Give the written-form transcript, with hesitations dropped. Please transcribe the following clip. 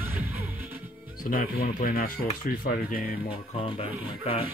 So now if you want to play an actual Street Fighter game, Mortal Kombat, anything like that,